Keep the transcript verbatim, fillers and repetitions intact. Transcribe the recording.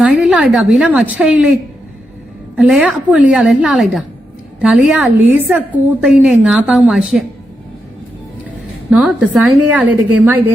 ဇိုင်းလေးလှလိုက်တာဘေးနားမှာ chain လေးအလဲကအပွင့်လေးကလည်းလှလိုက်တာဒါလေးကလေးဆယ့်ကိုးသိန်းနဲ့ငါးသောင်းပါရှင့်နော်ဒီဇိုင်းလေးကလည်းတကယ်မိုက်တယ်။